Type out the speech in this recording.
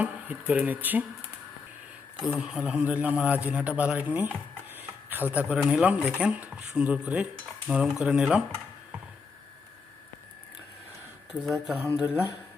Hit করে নিচ্ছি। তো আলহামদুলিল্লাহ আমার আজিনাটা বালা নিয়ে খালতা করে নিলাম, দেখেন সুন্দর করে নরম করে নিলাম। তো যাক আলহামদুলিল্লাহ।